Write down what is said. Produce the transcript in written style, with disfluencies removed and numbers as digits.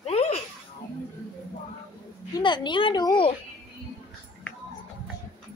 แม่ แบบนี้มาดู